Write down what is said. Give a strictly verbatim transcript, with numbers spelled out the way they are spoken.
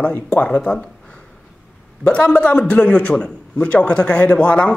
ይቋረጣል። በጣም በጣም እድለኞች ሆነን ምርጫው ከተካሄደ በኋላ።